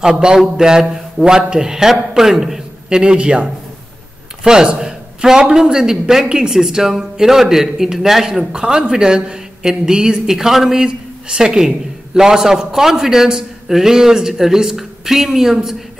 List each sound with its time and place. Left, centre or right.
0.0 s a man's voice: centre
3.0 s a man's voice: right
8.5 s a woman's voice: centre